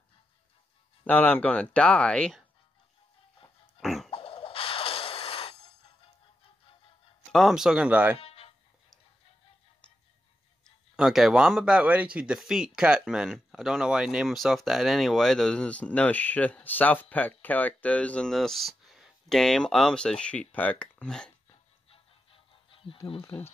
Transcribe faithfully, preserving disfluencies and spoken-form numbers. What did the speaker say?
Now that I'm gonna die. Oh, I'm still gonna die. Okay, well, I'm about ready to defeat Cartman. I don't know why he named himself that anyway. There's no sh South Park characters in this game. I almost said Sheep Park.